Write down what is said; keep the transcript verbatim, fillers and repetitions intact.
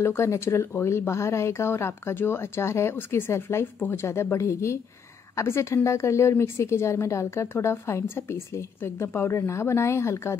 का natural oil बाहर आएगा और आपका जो अचार है उसकी सेल्फ लाइफ बहुत ज़्यादा बढ़ेगी। अब इसे ठंडा कर ले और मिक्सी के जार में डालकर थोड़ा फाइन सा पीस ले। तो एकदम पाउडर ना बनाएं, हल्का।